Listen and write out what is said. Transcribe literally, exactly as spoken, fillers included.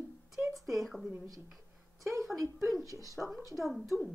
Dit tegenkomt in de muziek, twee van die puntjes, wat moet je dan doen?